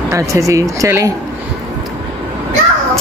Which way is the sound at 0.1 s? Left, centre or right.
Right.